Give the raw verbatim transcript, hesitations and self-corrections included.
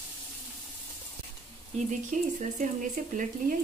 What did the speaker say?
ये देखिए इस तरह से हमने इसे पलट लिया।